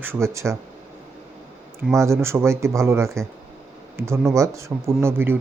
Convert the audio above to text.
শুভেচ্ছা। মা যেন সবাইকে ভালো রাখে। ধন্যবাদ সম্পূর্ণ ভিডিও।